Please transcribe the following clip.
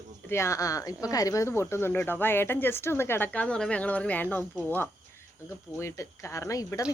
ഇപ്പൊ കരിമരുന്ന് പൊട്ടുന്നുണ്ട് കേട്ടോ. അപ്പൊ ഏട്ടൻ ജസ്റ്റ് ഒന്ന് കിടക്കാന്ന് പറയുമ്പോൾ ഞങ്ങൾ പറഞ്ഞു വേണ്ട, ഒന്ന് പോവാം നമുക്ക് പോയിട്ട്. കാരണം ഇവിടെ.